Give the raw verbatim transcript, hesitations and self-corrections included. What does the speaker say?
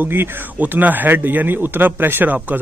होगी उतना हेड यानी उतना प्रेशर आपका।